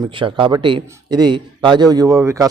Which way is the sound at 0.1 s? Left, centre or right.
Centre.